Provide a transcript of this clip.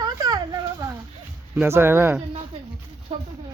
না চায় না।